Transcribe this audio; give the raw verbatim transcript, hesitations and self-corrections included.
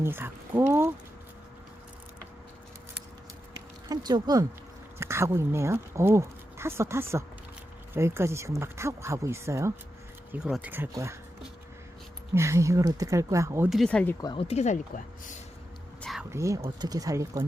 갔고 한쪽은 가고 있네요. 오, 탔어, 탔어. 여기까지 지금 막 타고 가고 있어요. 이걸 어떻게 할 거야? 이걸 어떻게 할 거야? 어디를 살릴 거야? 어떻게 살릴 거야? 자, 우리 어떻게 살릴 건지.